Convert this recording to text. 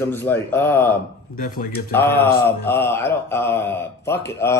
I'm just like, Definitely gifted. I don't, fuck it.